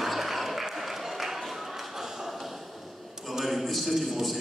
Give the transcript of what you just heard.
Well, maybe it's 54 cents.